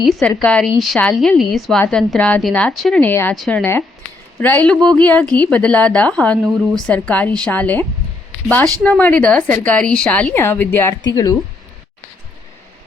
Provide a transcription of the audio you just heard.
ಸರ್ಕಾರಿ ಶಾಲೆಯಲ್ಲಿ ಸ್ವಾತಂತ್ರ್ಯ ದಿನಾಚರಣೆ ಆಚರಣೆ. ರೈಲು ಬೋಗಿಯಾಗಿ ಬದಲಾದ ಹಾನೂರು ಸರ್ಕಾರಿ ಶಾಲೆ. ಭಾಷಣ ಮಾಡಿದ ಸರ್ಕಾರಿ ಶಾಲೆಯ ವಿದ್ಯಾರ್ಥಿಗಳು.